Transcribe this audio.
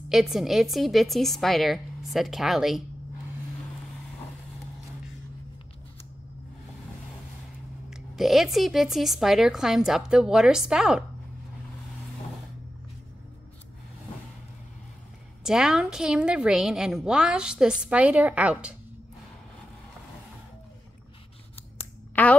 It's an itsy bitsy spider, said Callie. The itsy bitsy spider climbed up the water spout. Down came the rain and washed the spider out. Out.